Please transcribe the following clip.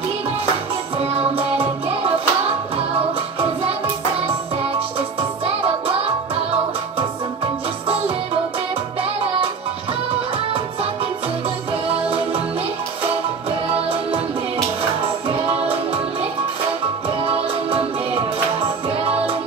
Even if you're down, better get up, whoa. 'Cause every setback's just a setup, whoa, for something just a little bit better. Oh, I'm talking to the girl in the mirror, girl in the mirror, girl in the mirror, girl in the mirror, girl in